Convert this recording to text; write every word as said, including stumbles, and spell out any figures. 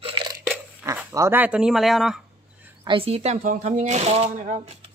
อ่ะเราได้ตัวนี้มาแล้วเนาะ ไอ ซี แต้มทองทำยังไงต่อนะครับ